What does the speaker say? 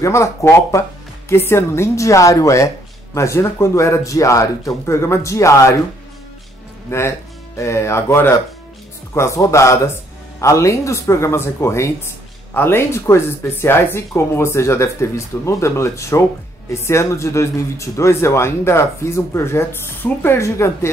Programa da Copa, que esse ano nem diário é. Imagina quando era diário. Então, um programa diário, né? Agora com as rodadas, além dos programas recorrentes, além de coisas especiais, e como você já deve ter visto no The Mullet Show, esse ano de 2022 eu ainda fiz um projeto super gigantesco.